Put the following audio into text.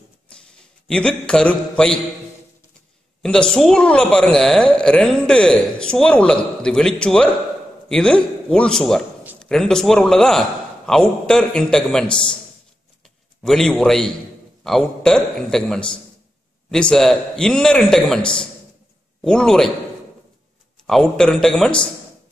இது கருப்பை. இந்த சூழுல பாருங்க, ரெண்டு சுவர் உள்ளது. இது வெளிச்சுவர், இது உள் சுவர். ரெண்டு சுவர் உள்ளதா? அவுட்டர் இன்டெகுமெண்ட்ஸ், வெளி உறை, outer integuments. This inner integuments, உள்ளுறை, outer இன்டெகுமெண்ட்ஸ்.